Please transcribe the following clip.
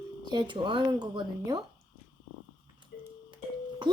제가 좋아하는 거거든요.